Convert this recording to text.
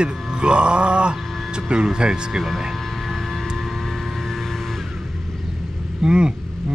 うわー、ちょっとうるさいですけどね。うん。